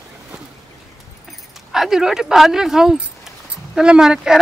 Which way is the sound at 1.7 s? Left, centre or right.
Centre.